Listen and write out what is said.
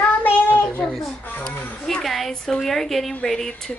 Hey guys, so we are getting ready to